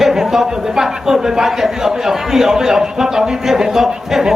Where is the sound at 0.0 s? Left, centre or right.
Centre.